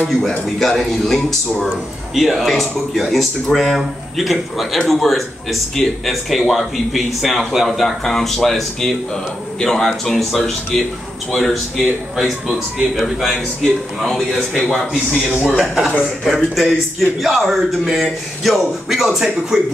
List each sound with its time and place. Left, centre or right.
0.6 s speech: centre
15.3 s speech: centre
15.6 s speech: centre
18.9 s speech: centre